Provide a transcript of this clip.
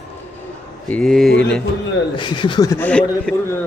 ಏನೇ. मला वाटलं.